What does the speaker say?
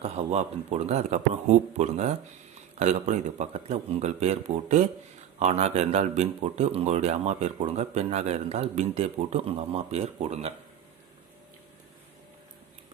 ஹவ்வா அப்படின்னு போடுங்க. அதுக்கப்புறம் ஹூப் போடுங்க. அதுக்கப்புறம் இது பக்கத்தில் உங்கள் பேர் போட்டு, ஆணாக இருந்தால் பின் போட்டு உங்களுடைய அம்மா பேர் போடுங்க. பெண்ணாக இருந்தால் பின்தே போட்டு உங்கள் அம்மா பேர் போடுங்க.